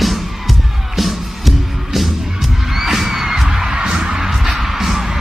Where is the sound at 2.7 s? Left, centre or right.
Centre.